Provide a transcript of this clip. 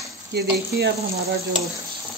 ये देखिए अब हमारा जो